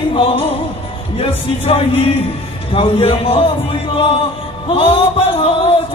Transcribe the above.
我，若是再遇，求讓我悔過，可不可？